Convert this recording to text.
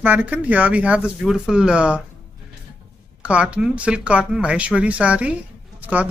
Mannequin, here we have this beautiful cotton, silk cotton Maheshwari saree. It's got